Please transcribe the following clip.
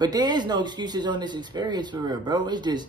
But there is no excuses on this experience for real, bro. It's just